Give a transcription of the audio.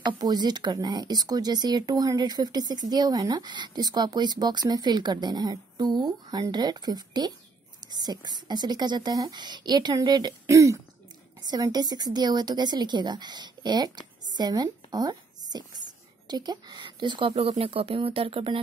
Opposite करना है इसको। जैसे ये 256 दिया हुआ है ना, तो इसको आपको इस बॉक्स में फिल कर देना है, 256 ऐसे लिखा जाता है। 876 दिया हुआ है तो कैसे लिखिएगा, 8 7 और 6, ठीक है। तो इसको आप लोग अपने कॉपी में उतार कर बना।